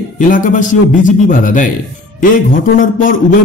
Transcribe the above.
এলাকাবাসী ও বিজিবি বাধা দেয়। এ ঘটনার পর উভয়